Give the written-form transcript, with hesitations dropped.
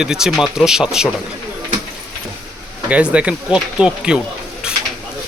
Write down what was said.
দিচ্ছি মাত্র 700 টাকা। গাইজ, দেখেন কত কিউট।